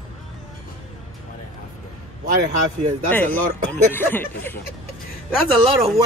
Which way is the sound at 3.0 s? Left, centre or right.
Centre.